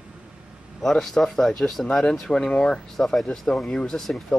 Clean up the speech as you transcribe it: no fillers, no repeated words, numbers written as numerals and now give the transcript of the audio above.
A lot of stuff that I just am not into anymore, stuff I just don't use. This thing filled